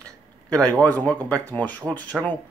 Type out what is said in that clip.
G'day guys and welcome back to my shorts channel.